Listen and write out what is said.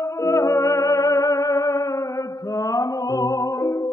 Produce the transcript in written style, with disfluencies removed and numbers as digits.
Amor.